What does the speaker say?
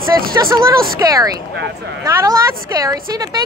It's just a little scary. Not a lot scary. See the big